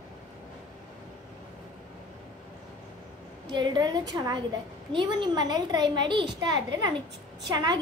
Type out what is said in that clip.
ಎರಡರಲ್ಲೂ ಚೆನ್ನಾಗಿದೆ. ನೀವು ನಿಮ್ಮ ಮನೇಲಿ ಟ್ರೈ ಮಾಡಿ, ಇಷ್ಟ ಆದರೆ ನನಗೆ ಚೆನ್ನಾಗಿ.